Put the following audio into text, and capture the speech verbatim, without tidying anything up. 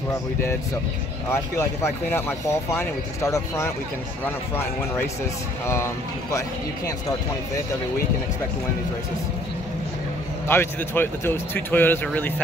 Wherever we did. So uh, I feel like if I clean up my qualifying and we can start up front, we can run up front and win races. Um, but you can't start twenty-fifth every week and expect to win these races. Obviously, the, Toy- those two Toyotas are really fast.